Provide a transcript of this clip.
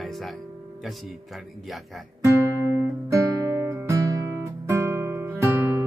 会使，抑是共举起来。